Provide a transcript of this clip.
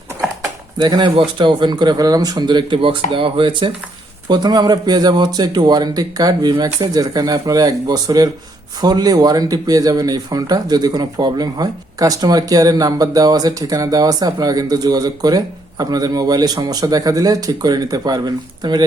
দেখেন, আমি বক্সটা ওপেন করে ফেললাম। সুন্দর একটি বক্স দেওয়া হয়েছে। প্রথমে আমরা পেয়ে যাব হচ্ছে একটি ওয়ারেন্টি কার্ড বিম্যাক্সের, যেখানে আপনারা 1 বছরের ফুললি ওয়ারেন্টি পেয়ে যাবেন এই ফোনটা, যদি কোনো প্রবলেম হয়। কাস্টমার কেয়ারের নাম্বার দেওয়া আছে, ঠিকানা দেওয়া আছে, আপনারা কিন্তু যোগাযোগ করে আপনাদের মোবাইলে সমস্যা দেখা দিলে ঠিক করে নিতে পারবেন। তো আমি এটা